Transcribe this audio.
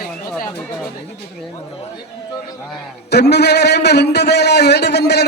9వ round 2700.